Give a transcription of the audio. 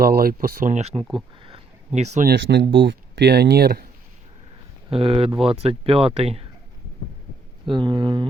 І по соняшнику. І соняшник був Піонер 25-й.